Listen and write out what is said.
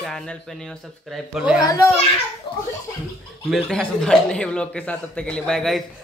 Channel पे नहीं हो सब्सक्राइब कर लो यार। मिलते हैं सुबह नए व्लॉग के साथ, तब तक के लिए बाय गाइस।